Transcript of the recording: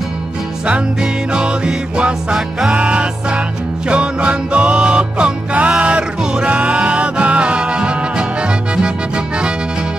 Sandino dijo a esa casa, yo no ando con carburada.